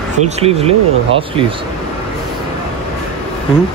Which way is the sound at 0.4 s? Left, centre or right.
Right.